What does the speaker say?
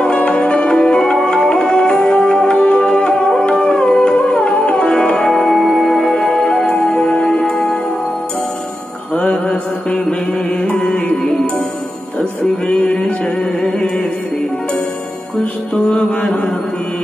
कागज पे मेरी तस्वीर जैसी कुछ तो बनाती।